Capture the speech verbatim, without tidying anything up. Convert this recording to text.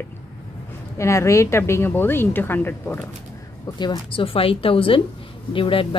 ஏன்னா ரேட் அப்படிங்கும்போது into hundred போடுறோம் ஓகேவா so five thousand divided by.